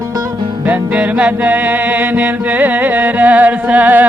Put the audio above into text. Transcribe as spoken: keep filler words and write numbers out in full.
Ben dermeden eldirerse.